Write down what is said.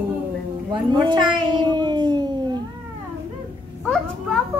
One more time. Oh, it's bubble.